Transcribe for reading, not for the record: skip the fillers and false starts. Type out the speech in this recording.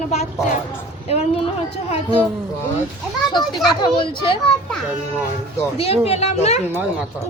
বাচ্চা। এবার মনে হচ্ছে হয়তো সত্যি কথা বলছে। 4, 9, 10। দিয়ে পেলাম না। 10 মাস মাথা।